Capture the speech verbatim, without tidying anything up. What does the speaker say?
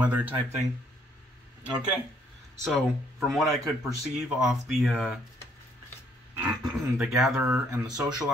Weather type thing. Okay, so from what I could perceive off the uh, the gatherer and the socializer.